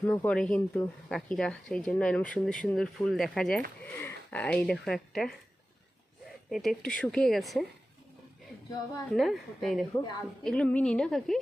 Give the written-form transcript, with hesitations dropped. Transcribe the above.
করে কিন্তু কাকিরা, সেই জন্য এরকম সুন্দর সুন্দর ফুল দেখা যায়। আর এই দেখো একটা, এটা একটু শুকিয়ে গেছে না, এই দেখো এগুলো মিনি না কাকি?